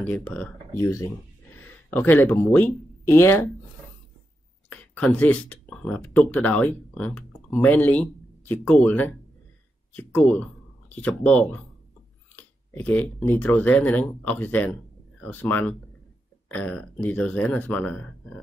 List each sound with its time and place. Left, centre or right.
0.0 s speech: centre
4.6 s speech: centre